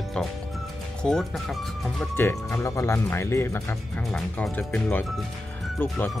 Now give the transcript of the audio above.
ตอก โค้ดนะครับคำว่าแจกครับแล้วก็รันหมายเลขนะครับ ข้างหลังก็จะเป็นรอย รูปรอยพระ